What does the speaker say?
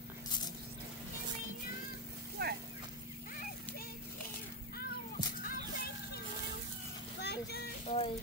What?